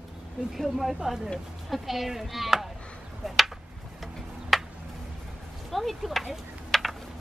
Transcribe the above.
Who killed my father? Prepare to die. Okay. Only two eyes.